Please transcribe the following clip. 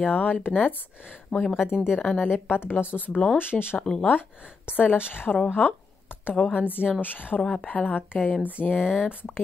البنات. المهم غادي ندير أنا les pâtes ب la sauce blanche ان شاء الله. بصيله شحروها، قطعوها مزيان وشحروها بحال هكايا مزيان في.